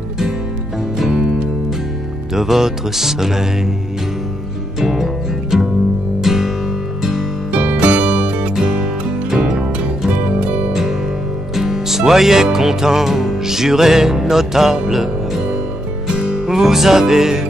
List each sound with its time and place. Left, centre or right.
2.3 s music: centre
4.7 s music: centre
7.8 s music: right
8.5 s music: centre
10.2 s music: right
10.7 s music: centre